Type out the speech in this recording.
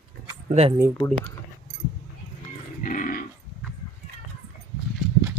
இந்த நீ புடி.